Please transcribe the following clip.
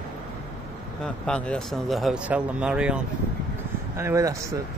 Apparently that's another hotel, the Marion. Anyway, that's the